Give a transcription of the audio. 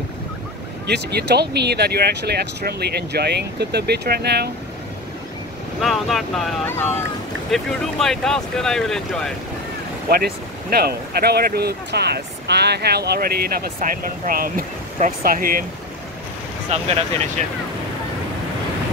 You told me that you're actually extremely enjoying Kuta Beach right now. No, not now. If you do my task, then I will enjoy it. What is... No, I don't want to do tasks. I have already enough assignment from Prof. Sahin, so I'm gonna finish it.